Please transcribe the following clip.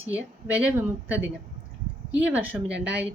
ദേശീയ വിരവിമുക്ത ദിനം. ഈ വർഷം.